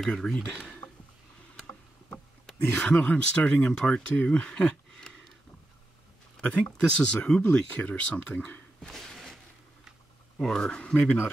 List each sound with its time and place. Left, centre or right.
0.0 s speech: centre
2.7 s speech: left
3.6 s speech: centre
6.4 s speech: left
8.8 s a sound: centre
10.4 s speech: centre